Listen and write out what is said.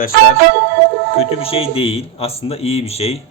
Arkadaşlar, kötü bir şey değil. Aslında iyi bir şey.